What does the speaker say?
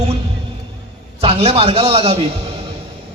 चांगल्या मार्गाला लागावी.